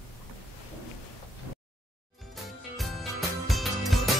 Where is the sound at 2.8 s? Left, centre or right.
Centre.